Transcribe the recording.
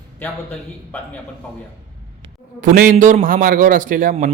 त्याबद्दल ही बातमी आपण पाहूया. पुणे इंदोर महामार्गावर असलेल्या.